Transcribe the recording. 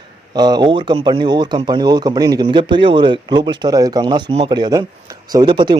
Over come பண்ணி, over come பண்ணி, over come பண்ணி இன்றைக்கி மிகப்பெரிய ஒரு குளோபல் ஸ்டாராக இருக்காங்கன்னா சும்மா கிடையாது. ஸோ இதை பற்றி.